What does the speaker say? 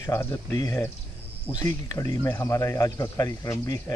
शहादत दी है, उसी की कड़ी में हमारा आज का कार्यक्रम भी है।